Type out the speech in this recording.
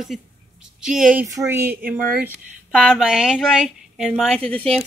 GA3 Emerge powered by Android, and mine is the same.